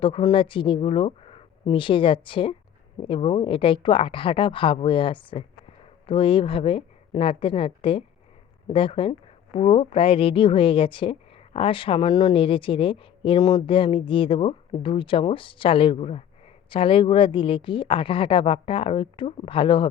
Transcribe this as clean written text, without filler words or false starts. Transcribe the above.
তখন না চিনিগুলো মিশে যাচ্ছে এবং এটা একটু আঠা আঠা ভাব হয়ে আসছে। তো এইভাবে নাড়তে নাড়তে দেখেন পুরো প্রায় রেডি হয়ে গেছে। আর সামান্য নেড়ে চেড়ে এর মধ্যে আমি দিয়ে দেবো 2 চামচ চালের গুঁড়া। চালের গুঁড়া দিলে কি আঠা আঠা ভাবটা আরও একটু ভালো হবে।